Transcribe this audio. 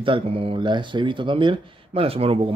Como las he visto también, van a sumar un poco.